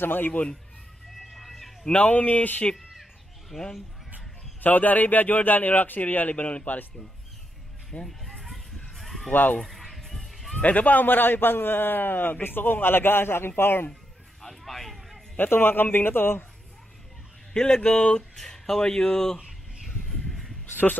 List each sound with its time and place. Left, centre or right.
0.0 s a man's voice: left
0.3 s speech: left
1.3 s a sound: centre
1.9 s speech: left
3.0 s chicken: centre
4.6 s a man's voice: left
8.0 s a sound: centre
10.6 s a man's voice: left
14.4 s a sound: centre
15.3 s a man's voice: left
17.5 s speech: centre